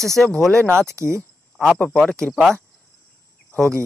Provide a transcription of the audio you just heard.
इससे भोलेनाथ की आप पर कृपा होगी।